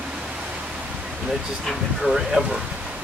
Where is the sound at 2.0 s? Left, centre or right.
Centre.